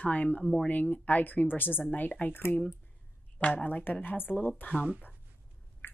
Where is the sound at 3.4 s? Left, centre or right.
Left.